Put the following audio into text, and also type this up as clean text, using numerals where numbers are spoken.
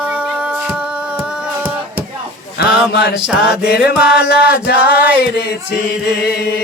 আমার সাধের মালা যায় রে ছিঁড়ে।